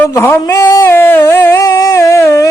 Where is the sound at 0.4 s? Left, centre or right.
Left.